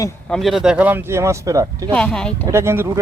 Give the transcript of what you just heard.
আমি যেটা দেখালাম যে এমাস পেরাক, ঠিক আছে? হ্যাঁ হ্যাঁ, এটা কিন্তু রুটের।